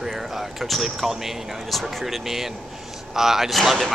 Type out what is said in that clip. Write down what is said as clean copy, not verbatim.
Career. Coach Leap called me, you know, he just recruited me, and I just loved it.